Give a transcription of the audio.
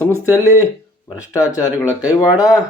ಸಂಸ್ಥೆಯಲ್ಲಿ ಭ್ರಷ್ಟಾಚಾರಿಗಳ ಕೈವಾಡ.